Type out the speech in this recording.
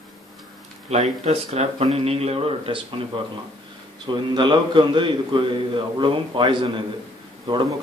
லைட்டாக ஸ்க்ராப் பண்ணி நீங்களே கூட டெஸ்ட் பண்ணி பார்க்கலாம். ஸோ இந்த அளவுக்கு வந்து இதுக்கு இது அவ்வளவும் பாய்சன். இது உடம்புக்கு.